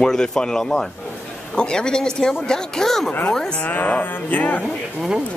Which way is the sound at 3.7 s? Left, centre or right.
Left.